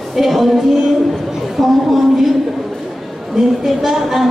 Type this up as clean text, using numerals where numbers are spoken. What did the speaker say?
Et origine confondue, n'était pas un.